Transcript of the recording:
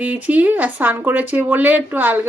দিয়েছি, আর স্নান করেছে বলে একটু আলগা।